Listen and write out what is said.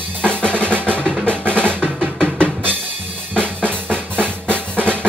(no speech)